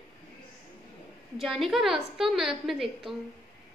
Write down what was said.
जाने का रास्ता मैप में देखता हूँ।